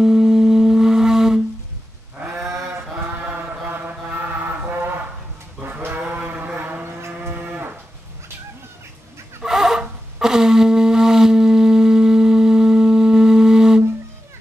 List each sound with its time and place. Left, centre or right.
0.0 s music: centre
3.3 s chant: right
5.6 s livestock: right
6.0 s a sound: centre
7.3 s moo: right
9.4 s wind instrument: centre